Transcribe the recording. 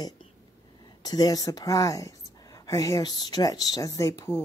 To their surprise, her hair stretched as they pulled.